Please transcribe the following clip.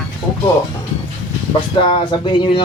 Opo. Basta sabihin niyo.